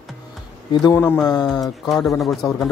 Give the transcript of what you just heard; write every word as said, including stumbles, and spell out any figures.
இதுவும் நம்ம கார்டு வெனபிள்ஸ் அவர் கண்டு.